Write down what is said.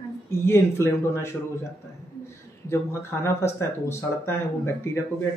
ये इन्फ्लेम्ड होना शुरू हो जाता है। जब वहाँ खाना फंसता है तो वो सड़ता है, वो बैक्टीरिया को भी।